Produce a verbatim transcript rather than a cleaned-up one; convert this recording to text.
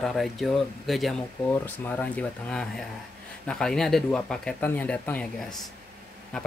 Rejo, Gajah Mungkur, Semarang, Jawa Tengah ya. Nah, kali ini ada dua paketan yang datang ya guys. Nah,